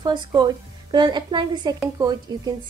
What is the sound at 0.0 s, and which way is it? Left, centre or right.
A woman's voice, centre.